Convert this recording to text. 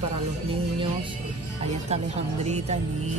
Para los niños. Ahí está Alejandrita, mi